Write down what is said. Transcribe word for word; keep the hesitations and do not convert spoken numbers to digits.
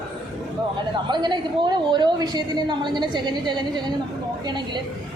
അപ്പോൾ അങ്ങനെ നമ്മളിങ്ങനെ ഇതുപോലെ ഓരോ വിഷയത്തിനെയും നമ്മളിങ്ങനെ ചെകഞ്ഞ് ചെകഞ്ഞ് ചെകഞ്ഞ് നമ്മൾ നോക്കുകയാണെങ്കിൽ.